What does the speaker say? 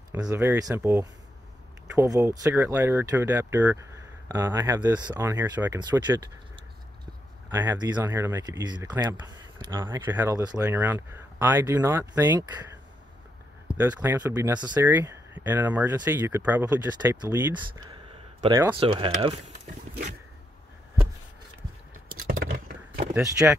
This is a very simple 12-volt cigarette lighter to adapter. I have this on here so I can switch it. I have these on here to make it easy to clamp. I actually had all this laying around. I do not think those clamps would be necessary in an emergency. You could probably just tape the leads. But I also have this jack.